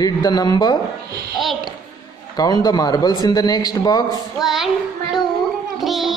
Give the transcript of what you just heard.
Read the number. 8. Count the marbles in the next box. 1, 2, 3.